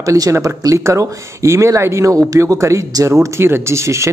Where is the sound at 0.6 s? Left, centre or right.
Right.